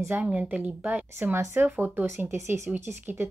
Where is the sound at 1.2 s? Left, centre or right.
Right.